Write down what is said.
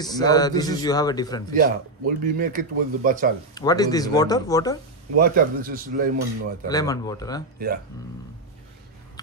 Now This is you have a different fish. Yeah, we'll be make it with the basil. What is this water? Water? Water. This is lemon water. Lemon water, huh? Yeah.